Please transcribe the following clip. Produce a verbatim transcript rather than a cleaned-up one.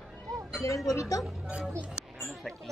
¿Quieres huevito? Llegamos aquí.